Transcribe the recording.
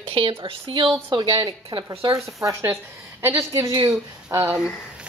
Cans are sealed, so again, it kind of preserves the freshness and just gives you